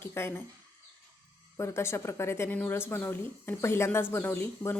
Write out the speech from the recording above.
काय नाही. परत अशा प्रकारे त्याने नूडल्स बनवली आणि पहिल्यांदाच बनवली. बनवून.